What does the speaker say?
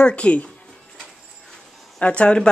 Turkey. That's out about.